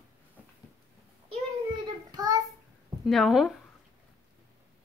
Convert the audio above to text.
You little puss. No.